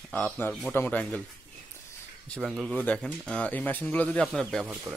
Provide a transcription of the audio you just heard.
আপনার মোটা মোটা অ্যাঙ্গেল, এসব অ্যাঙ্গেলগুলো দেখেন। এই মেশিনগুলো যদি আপনারা ব্যবহার করেন।